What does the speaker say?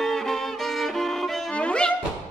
Oui.